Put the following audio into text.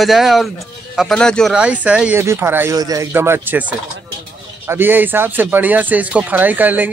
हो जाए और अपना जो राइस है ये भी फ्राई हो जाए एकदम अच्छे से। अब ये हिसाब से बढ़िया से इसको फ्राई कर लेंगे।